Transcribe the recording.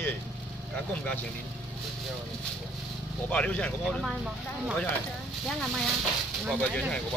敢讲毋敢承认。500了啥？500了。500啥？两个买啊。 500块钱啥？500。